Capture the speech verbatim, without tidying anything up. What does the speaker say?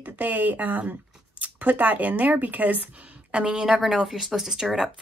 That they um, put that in there because, I mean, you never know if you're supposed to stir it up.